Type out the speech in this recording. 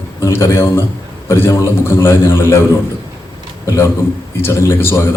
നിങ്ങൾക്കറിയാവുന്ന പരിചയമുള്ള മുഖങ്ങളായി ഞങ്ങളെല്ലാവരും ഉണ്ട്. എല്ലാവർക്കും ഈ ചടങ്ങിലേക്ക് സ്വാഗതം.